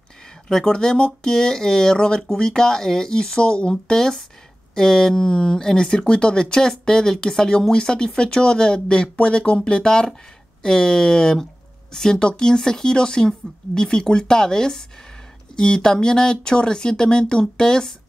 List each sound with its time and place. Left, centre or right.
0.5 s speech: centre